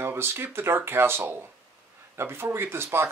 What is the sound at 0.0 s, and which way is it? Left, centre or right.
Speech, right.